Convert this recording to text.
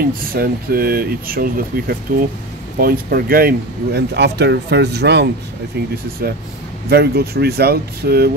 And it shows that we have 2 points per game. And after first round, I think this is a very good result.